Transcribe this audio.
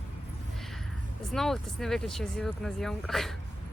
Знову хтось не виключив звук на зйомках.